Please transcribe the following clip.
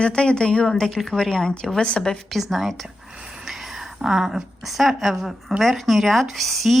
Зате я даю декілька варіантів, ви себе впізнаєте. Верхній ряд всі.